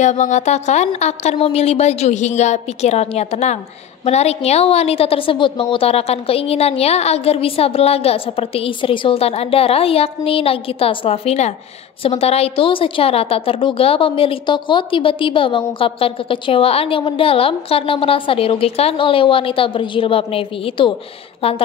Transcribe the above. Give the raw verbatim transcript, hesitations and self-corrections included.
Dia mengatakan akan memilih baju hingga pikirannya tenang. Menariknya, wanita tersebut mengutarakan keinginannya agar bisa berlagak seperti istri Sultan Andara, yakni Nagita Slavina. Sementara itu, secara tak terduga pemilik toko tiba-tiba mengungkapkan kekecewaan yang mendalam karena merasa dirugikan oleh wanita berjilbab navy itu. Lantaran